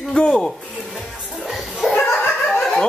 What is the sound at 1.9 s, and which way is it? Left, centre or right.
Laughter, left.